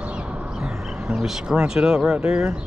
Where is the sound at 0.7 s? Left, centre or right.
Centre.